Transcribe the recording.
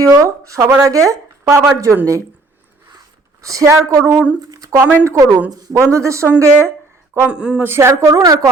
সবার আগে পাওয়ার জন্যে। শেয়ার করুন, কমেন্ট করুন, বন্ধুদের সঙ্গে শেয়ার করুন আর।